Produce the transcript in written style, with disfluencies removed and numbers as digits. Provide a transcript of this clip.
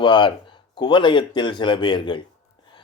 குவலயத்தில் சில பேர்கள்.